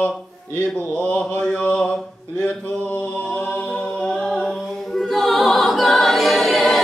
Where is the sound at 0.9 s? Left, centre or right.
Centre.